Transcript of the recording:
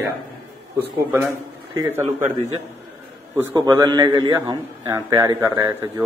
उसको बदल, ठीक है चालू कर दीजिए। उसको बदलने के लिए हम तैयारी कर रहे थे। जो।